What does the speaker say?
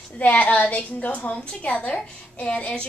That they can go home together, and as you